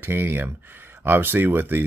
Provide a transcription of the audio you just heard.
Titanium. Obviously, with the